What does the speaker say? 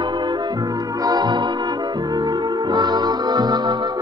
(no speech)